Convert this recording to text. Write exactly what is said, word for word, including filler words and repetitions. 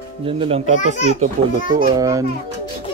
Diyan na lang. Tapos dito po lutuan.